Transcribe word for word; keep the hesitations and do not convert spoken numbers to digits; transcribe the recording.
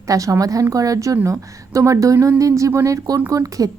তা সমাধান করার জন্য তোমার দৈনন্দিন জীবনের কোন কোন ক্ষেত্রে।